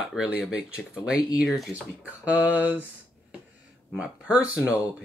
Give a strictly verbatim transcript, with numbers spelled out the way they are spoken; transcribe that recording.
Not really a big Chick-fil-A eater just because my personal opinion.